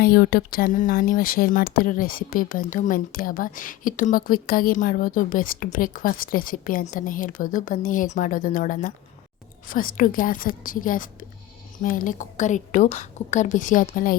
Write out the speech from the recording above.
YouTube channel ನಾನಿವಾಗ share ಮಾಡ್ತಿರೋ recipe ಬಂದು ಮೆಂತ್ಯ ಬಾತ್. ಇದು ತುಂಬ ಕ್ವಿಕ್ಕಾಗಿ ಮಾಡ್ಬೋದು, best breakfast recipe ಅಂತಲೇ ಹೇಳ್ಬೋದು. ಬನ್ನಿ ಹೇಗೆ ಮಾಡೋದು ನೋಡೋಣ. ಫಸ್ಟು ಗ್ಯಾಸ್ ಹಚ್ಚಿ ಗ್ಯಾಸ್ ಮೇಲೆ ಕುಕ್ಕರ್ ಇಟ್ಟು, ಕುಕ್ಕರ್ ಬಿಸಿ ಆದಮೇಲೆ.